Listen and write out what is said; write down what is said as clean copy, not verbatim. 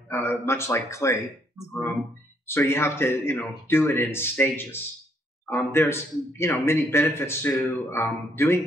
much like clay. So you have to, do it in stages. There's, many benefits to doing